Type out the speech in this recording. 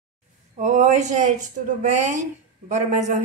Oi, gente, tudo bem? Bora mais uma